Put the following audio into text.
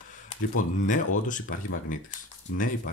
Λοιπόν, ναι, όντως υπάρχει μαγνήτης. Ναι, υπάρχει.